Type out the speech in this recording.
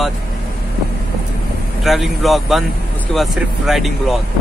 Travelling blog बंद, उसके बाद सिर्फ राइडिंग ब्लॉग।